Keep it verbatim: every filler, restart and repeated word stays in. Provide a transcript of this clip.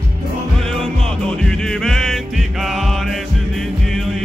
Troverò un modo di dimenticare se ti.